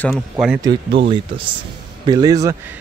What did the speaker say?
48 doletas. Beleza?